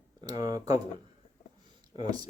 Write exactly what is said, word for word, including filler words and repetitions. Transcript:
Кавун. Ось.